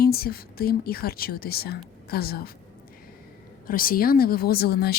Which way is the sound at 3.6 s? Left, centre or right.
Left.